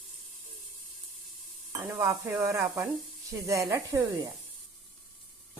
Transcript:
आणि वाफेवर आपण शिजायला ठेवूया.